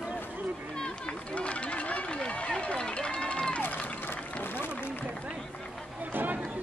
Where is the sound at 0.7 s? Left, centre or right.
Centre.